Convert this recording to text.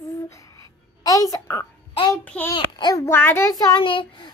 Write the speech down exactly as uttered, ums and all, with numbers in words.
Is a pan, water's on it.